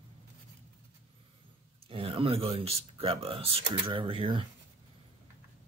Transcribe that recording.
And I'm going to go ahead and just grab a screwdriver here.